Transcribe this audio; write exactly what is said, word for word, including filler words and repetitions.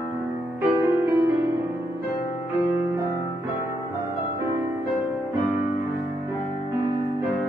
(no speech)